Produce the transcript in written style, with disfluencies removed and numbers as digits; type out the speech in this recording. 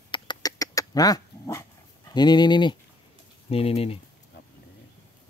มา นี่ นี่ นี่ นี่ นี่ นี่ นี่ นี่ ครับ